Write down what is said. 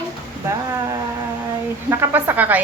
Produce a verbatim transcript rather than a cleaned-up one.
Bye! Nakapasa ka kaya?